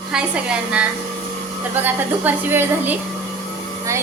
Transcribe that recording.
हाय सगळ्यांना. तर बघा, आता दुपारची वेळ झाली आणि